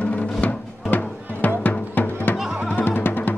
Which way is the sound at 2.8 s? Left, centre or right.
Left.